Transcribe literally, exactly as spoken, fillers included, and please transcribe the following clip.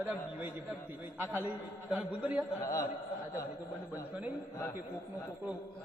બધા બીવાય છે ભૂતથી. આ ખાલી તમે ભૂત બની ગયા? હા. આ તો ભૂતો બની બનશો નહીં, બાકી કોકનો છોકરો.